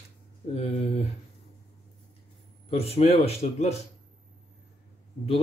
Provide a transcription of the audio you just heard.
Pörsümeye başladılar.